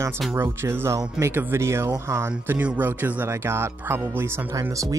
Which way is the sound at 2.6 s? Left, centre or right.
Right.